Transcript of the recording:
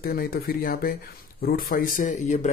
हैं, नहीं तो फिर यहाँ पे √5 से ये।